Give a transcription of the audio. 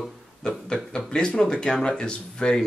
The placement of the camera is very